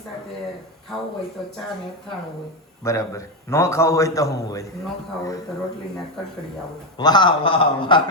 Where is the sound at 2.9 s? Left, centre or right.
Centre.